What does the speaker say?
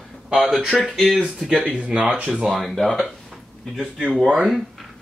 The trick is to get these notches lined up. You just do one.